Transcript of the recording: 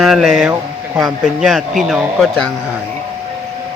แล้วความเป็นญาติพี่น้องก็จางหาย